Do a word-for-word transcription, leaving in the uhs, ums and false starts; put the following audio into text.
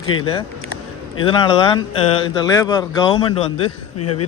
யூகேயில். இதனால தான் அஹ், இந்த லேபர் கவர்மெண்ட் வந்து மிக.